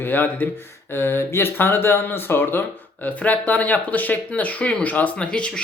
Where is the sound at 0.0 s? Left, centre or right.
Left.